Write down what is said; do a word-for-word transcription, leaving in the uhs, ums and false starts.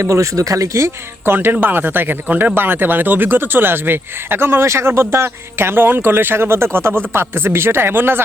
বলে শুধু খালি কি কন্টেন্ট বানাতে থাকেন, কন্টেন্ট বানাতে বানাতে অভিজ্ঞতা চলে আসবে। এখন মনে হয় সাগর বদ্দা ক্যামেরা অন করলে সাগর বদ্দা কথা বলতে পারতেছে, বিষয়টা এমন না যে।